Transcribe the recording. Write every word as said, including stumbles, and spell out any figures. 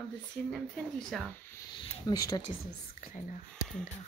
Ein bisschen empfindlicher. Mich stört dieses kleine Ding da.